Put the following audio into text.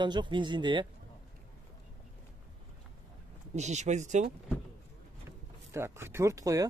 Жоқ, бензинде, иә? Нешінші позиция бұл? Так, 4 қой, иә?